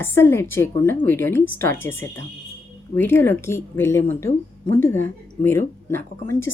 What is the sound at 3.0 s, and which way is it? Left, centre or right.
Speech, centre.